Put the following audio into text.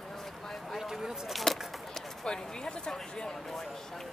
Why do we have to talk? Why do we have to talk? Because we have no idea.